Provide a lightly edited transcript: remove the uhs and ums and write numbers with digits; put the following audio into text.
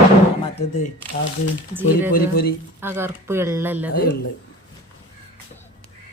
മറ്റേത് അത് പൊരി പൊരി പൊരി. ആ കറുപ്പ് എള്ളല്ലേ? അത് ഉള്ളത്.